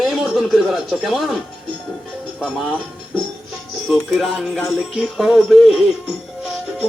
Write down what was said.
প্রেম অর্জন করে বেড়াচ্ছ কেমন? মা, চোখ রাঙ্গাল কি হবে?